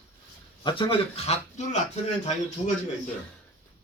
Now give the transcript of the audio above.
마찬가지로 각도를 나타내는 단위가 두 가지가 있어요.